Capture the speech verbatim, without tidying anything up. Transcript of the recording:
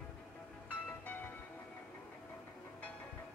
(no speech)